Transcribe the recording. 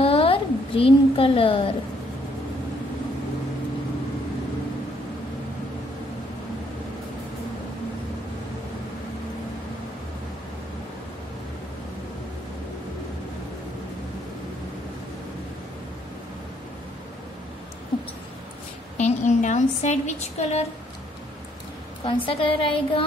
Green color. Okay. And in downside which color? कौन सा colour आएगा?